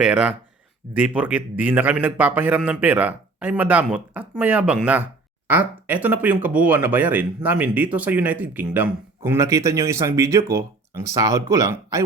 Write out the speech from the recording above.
Pera. Di porket di na kami nagpapahiram ng pera ay madamot at mayabang na. At eto na po yung kabuuan na bayarin namin dito sa United Kingdom. Kung nakita niyo yung isang video ko, ang sahod ko lang ay